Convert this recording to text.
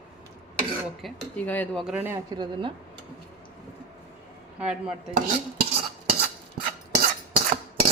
ಇದು ಓಕೆ. ಈಗ ಇದು ಒಗ್ಗರಣೆ ಹಾಕಿರೋದನ್ನು ಆ್ಯಡ್ ಮಾಡ್ತಾಯಿದ್ದೀನಿ.